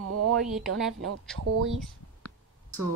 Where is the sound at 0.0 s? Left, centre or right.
Right.